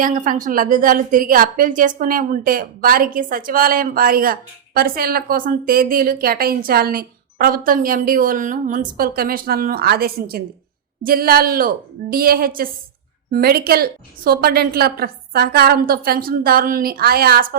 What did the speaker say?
దివ్యాంగ పెన్షన్ లబ్ధిదారులు తిరిగి అప్పీల్ చేసుకునే ఉంటే వారికి సచివాలయం వారీగా పరిశీలన కోసం తేదీలు కేటాయించాలని ప్రభుత్వం ఎండీఓలను, మున్సిపల్ కమిషనర్లను ఆదేశించింది. జిల్లాల్లో డిఏహెచ్ఎస్ మెడికల్ సూపరింటెండెంట్ల సహకారంతో పెన్షన్దారుల్ని ఆయా ఆసుపత్రుల.